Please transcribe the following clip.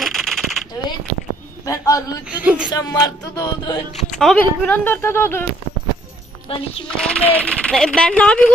Evet. Ben Aralık'ta doğdum, sen Mart'ta doğdun. Ama ben 2014'te doğdum. Ben 2015. Ben daha büyük.